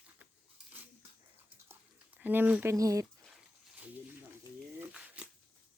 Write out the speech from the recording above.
ອັນນີ້ມັນເປັນເຫັດ. ใจเย็นพี่น้อง ใจเย็น.